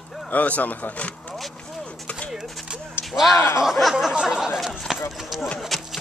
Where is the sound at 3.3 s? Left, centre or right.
Left.